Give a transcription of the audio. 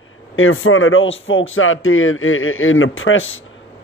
In front of those folks out there in the press.